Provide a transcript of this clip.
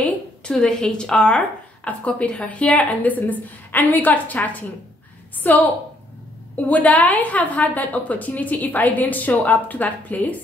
To the HR. I've copied her here and this and this, and we got chatting. So would I have had that opportunity if I didn't show up to that place?